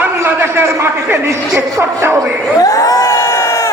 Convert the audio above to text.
বাংলাদেশের মাটিতে নিশ্চিত করতে হবে।